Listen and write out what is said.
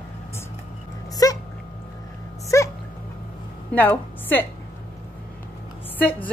Sit. Sit. No, sit. Sit,